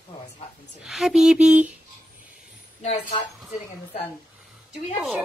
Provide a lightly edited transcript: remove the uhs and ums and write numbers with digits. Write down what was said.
Oh, it's hot from sitting. Hi, baby. No, it's hot sitting in the sun. Do we have sugar?